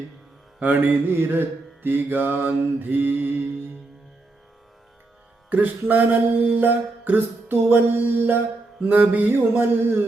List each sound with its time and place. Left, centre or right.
0.6 s mantra: right
5.5 s mantra: right
8.9 s mantra: right
9.3 s mantra: right